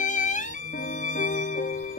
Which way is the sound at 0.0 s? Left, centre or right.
Left.